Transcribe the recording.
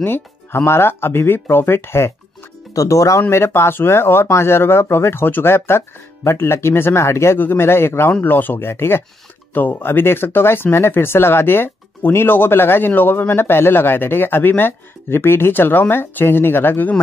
नहीं, हमारा अभी भी प्रॉफिट है। तो 2 राउंड मेरे पास हुए हैं और 5,000 रुपये का प्रॉफिट हो चुका है अब तक। बट लकी में से मैं हट गया क्योंकि मेरा एक राउंड लॉस हो गया, ठीक है। तो अभी देख सकते हो गाइस, मैंने फिर से लगा दिए, उन्हीं लोगों पे लगाए जिन लोगों पे मैंने पहले लगाए थे, ठीक है। अभी मैं रिपीट ही चल रहा हूँ, मैं चेंज नहीं कर रहा क्योंकि।